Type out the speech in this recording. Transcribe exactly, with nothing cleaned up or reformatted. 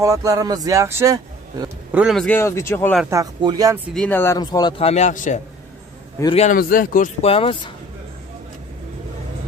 Holatlarimiz yaxshi. Rulimizga yozgi chexollar taqib qo'yilgan, sidinalarimiz holati ham yaxshi. Yurganimizni ko'rsatib qo'yamiz.